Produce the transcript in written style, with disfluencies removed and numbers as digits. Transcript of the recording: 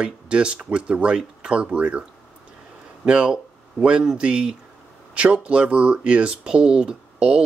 Disc with the right carburetor. Now, when the choke lever is pulled all